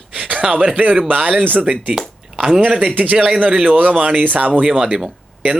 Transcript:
അവരുടെ ഒരു ബാലൻസ് തെറ്റി. അങ്ങനെ തെറ്റിച്ച് കളയുന്ന ഒരു ലോകമാണ് ഈ സാമൂഹ്യ മാധ്യമം.